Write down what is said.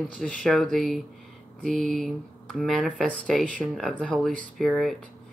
To show the manifestation of the Holy Spirit.